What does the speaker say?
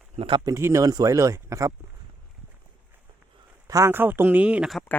นะครับ เป็นที่เนินสวยเลยนะครับ ทางเข้าตรงนี้นะครับ